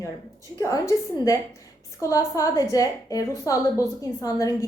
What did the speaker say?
Çünkü öncesinde psikoloğa sadece ruh sağlığı bozuk insanların